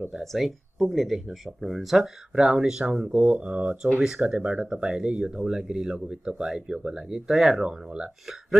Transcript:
रुपियाँ चाहिँ पुग्ने देख्न सक्नुहुन्छ। र आउने साउनको 24 गतेबाट तपाईहरुले यो धौलागिरी लघुवित्तको आइपिओको लागि तयार रहनुहोला। र।